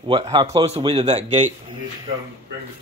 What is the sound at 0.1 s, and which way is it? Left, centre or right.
A man's voice, centre.